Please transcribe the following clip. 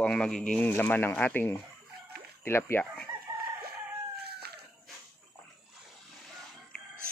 Ang magiging laman ng ating tilapia.